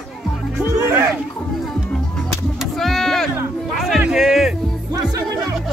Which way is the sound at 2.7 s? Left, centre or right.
Centre.